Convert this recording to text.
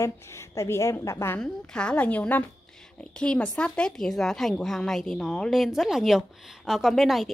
Em, tại vì em cũng đã bán khá là nhiều năm. Khi mà sát Tết thì giá thành của hàng này thì nó lên rất là nhiều. Còn bên này thì